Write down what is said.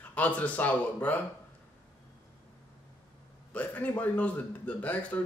Onto the sidewalk, bruh. But if anybody knows the backstory